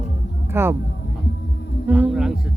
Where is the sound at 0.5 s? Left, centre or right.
Centre.